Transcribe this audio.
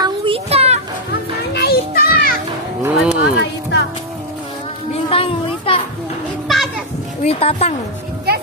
Wita. Namanya Ita. Ita. Bintang Wita. Ita. Witatang.